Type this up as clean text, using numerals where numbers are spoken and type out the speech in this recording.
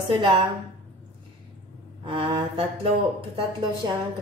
So lang, tatlo siyang.